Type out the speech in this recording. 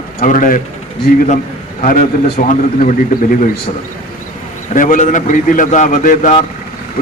അവരുടെ ജീവിതം ഭാരതത്തിന്റെ സ്വാതന്ത്ര്യത്തിന് വേണ്ടിയിട്ട് ബലികഴിച്ചത്. അതേപോലെ തന്നെ പ്രീതിലത വദേദാർ.